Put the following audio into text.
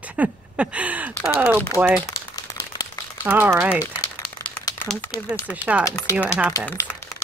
Oh boy. All right. Let's give this a shot and see what happens.